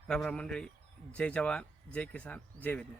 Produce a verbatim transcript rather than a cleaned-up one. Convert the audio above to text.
राम राम मंडळी, जय जवान, जय किसान, जय विज्ञान.